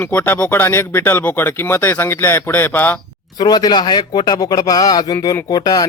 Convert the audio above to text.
कोटा बोकड आणि एक बिटल बोकड. किंमतही सांगितली आहे. पुढे पहा, सुरुवातीला हा एक कोटा बोकड पहा, अजून दोन कोटा.